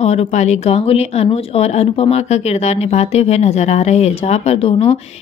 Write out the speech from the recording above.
और रूपाली गांगुली अनुज और अनुपमा का किरदार निभाते हुए नजर आ रहे हैं, जहां पर दोनों।